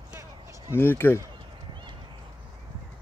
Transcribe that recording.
Nickel.